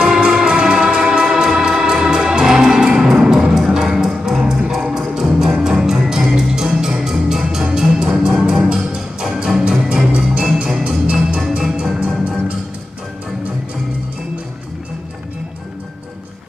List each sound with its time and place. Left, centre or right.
0.0 s music: centre
10.4 s music: centre
11.1 s music: right
11.3 s music: centre
11.7 s music: right